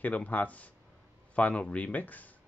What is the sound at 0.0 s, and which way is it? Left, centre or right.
Speech, left.